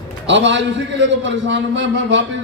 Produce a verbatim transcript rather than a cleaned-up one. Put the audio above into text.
अब आज उसी के लिए तो परेशान हूं मैं। मैं वापिस।